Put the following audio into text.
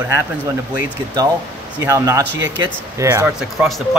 What happens when the blades get dull? See how notchy it gets? Yeah. It starts to crush the pipe.